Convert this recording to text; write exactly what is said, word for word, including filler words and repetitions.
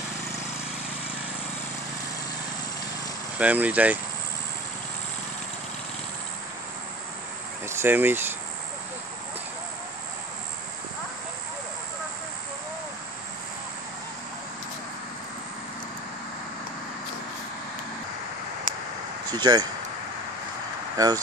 Family day at Sammy's. C J, how's